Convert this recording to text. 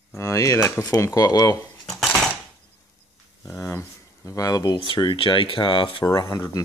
Yeah, they perform quite well. Available through Jaycar for